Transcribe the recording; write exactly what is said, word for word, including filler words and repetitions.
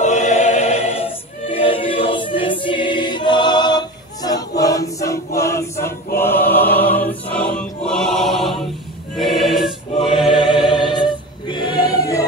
Que Dios decida, San Juan, San Juan, San Juan, San Juan, después que Dios.